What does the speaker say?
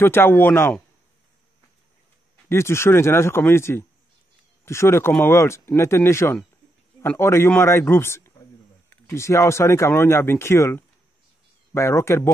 Total war now. This to show the international community, to show the Commonwealth, United Nations, and all the human rights groups to see how Southern Cameroonians have been killed by a rocket bomb.